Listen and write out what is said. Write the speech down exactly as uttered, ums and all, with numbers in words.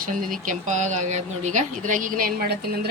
ಚಂದ ಇದು ಕೆಂಪಾಗ ಆಗ್ಯದ ನೋಡಿ. ಈಗ ಇದ್ರಾಗ ಈಗ ನಾ ಏನು ಮಾಡತ್ತೀನಿ ಅಂದ್ರೆ.